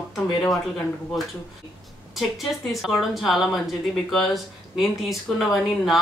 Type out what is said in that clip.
మొత్తం వేరే వాటికి అంటుకుపోవచ్చు. చెక్ చేసి తీసుకోవడం చాలా మంచిది, because నేను తీసుకున్నవన్నీ నా